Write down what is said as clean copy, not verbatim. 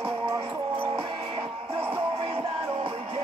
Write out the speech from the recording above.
The story's not over yet.